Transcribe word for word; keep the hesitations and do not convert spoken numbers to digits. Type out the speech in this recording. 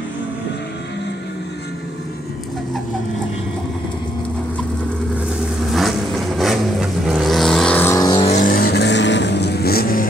(no speech)